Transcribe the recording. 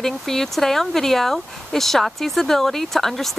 For you today on video is Schotzi's ability to understand.